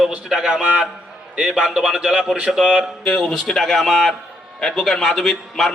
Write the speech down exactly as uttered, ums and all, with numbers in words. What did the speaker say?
উপস্থিত age amar ei Bandarban jela porishodor উপস্থিত age amar advocate Madhabi.